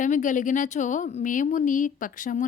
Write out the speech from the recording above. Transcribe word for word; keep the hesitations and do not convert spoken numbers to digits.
గలిగినచో మేము నీ పక్షము.